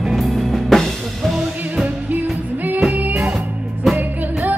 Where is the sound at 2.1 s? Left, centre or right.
Right.